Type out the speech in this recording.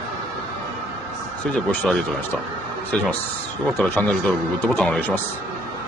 それじゃあご視聴ありがとうございました。失礼します。よかったらチャンネル登録、グッドボタンお願いします。